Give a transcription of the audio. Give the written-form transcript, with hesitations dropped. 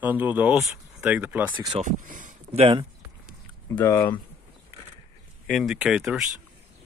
Undo those, take the plastics off. Then the indicators.